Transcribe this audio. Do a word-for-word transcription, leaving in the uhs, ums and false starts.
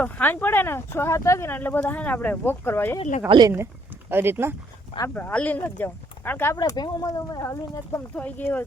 હાંજ પડે ને છ સાત વાગે ને એટલે બધા હે ને આપણે વોક કરવા જઈએ, એટલે હાલીને આવી રીતના આપણે હાલીને જ જવું, કારણ કે આપણે ભેહુંમાં તો અમે હાલીને એકદમ થઈ ગઈ હોય.